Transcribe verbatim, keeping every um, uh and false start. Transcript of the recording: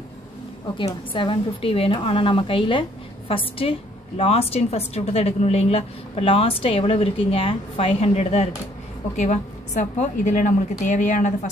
ஓகேவா? Seven fifty வேணும். ஆனால் நம்ம கையில் first last in first out தான் எடுக்கணும் இல்லைங்களா? இப்போ லாஸ்ட்டாக எவ்வளோ இருக்குங்க? ஃபைவ் ஹண்ட்ரட் தான் இருக்குது. ஓகேவா? ஸோ அப்போ இதில் நம்மளுக்கு தேவையானது.